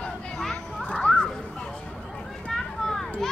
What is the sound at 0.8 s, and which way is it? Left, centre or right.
Speech, left.